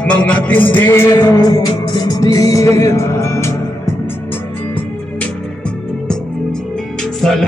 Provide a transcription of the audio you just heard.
Mga tindero, tindera. Sa